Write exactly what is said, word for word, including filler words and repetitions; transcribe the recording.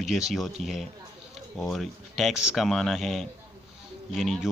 जैसी होती है। और टैक्स का माना है यानी जो।